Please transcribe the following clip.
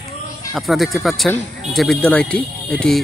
আপনারা দেখতে পাচ্ছেন যে বিদ্যালয়টি, এটি